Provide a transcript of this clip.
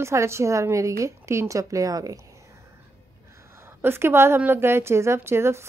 6,500 मेरी ये 3 चप्पलें आ गई। उसके बाद हम लोग गए चेज़अप। चेज़अप।